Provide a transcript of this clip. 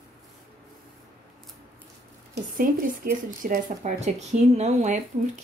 Eu sempre esqueço de tirar essa parte aqui, não é porque